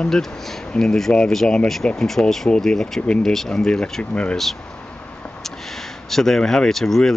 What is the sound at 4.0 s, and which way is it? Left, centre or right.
Speech, left.